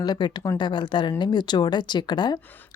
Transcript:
పెట్టుకుంటూ వెళ్తారండి. మీరు చూడొచ్చు ఇక్కడ.